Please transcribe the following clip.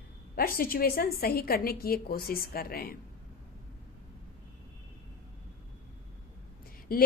पर सिचुएशन सही करने की ये कोशिश कर रहे हैं।